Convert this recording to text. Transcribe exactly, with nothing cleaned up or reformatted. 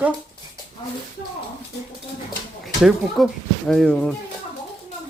제육볶음? 아유.